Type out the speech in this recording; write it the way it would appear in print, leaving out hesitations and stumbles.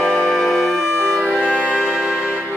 (no speech)